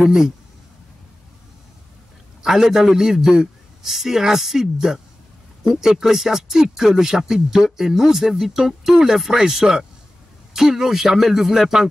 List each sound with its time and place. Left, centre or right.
0.0 s speech: centre
2.4 s speech: centre